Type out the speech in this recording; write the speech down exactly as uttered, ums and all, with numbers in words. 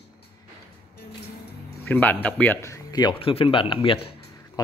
Phiên bản đặc biệt, kiểu thương phiên bản đặc biệt.